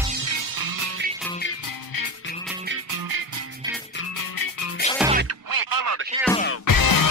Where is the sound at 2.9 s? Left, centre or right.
Right.